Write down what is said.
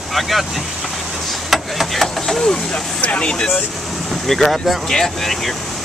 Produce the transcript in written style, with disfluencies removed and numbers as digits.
I got the. I need this. Let me grab that one. Gaff out of here.